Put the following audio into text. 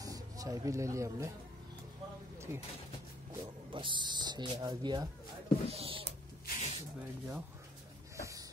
चाय भी ले लिया हमने, ठीक है। तो बस ये आ गया, बैठ जाओ।